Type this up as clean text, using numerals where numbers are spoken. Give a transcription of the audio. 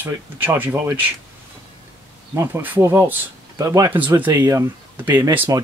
Charging voltage, 9.4 volts. But what happens with the BMS module?